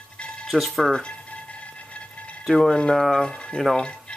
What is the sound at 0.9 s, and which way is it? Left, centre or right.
Speech, left.